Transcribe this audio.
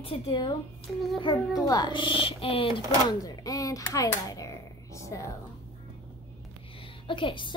To do her blush and bronzer and highlighter. So, okay, so.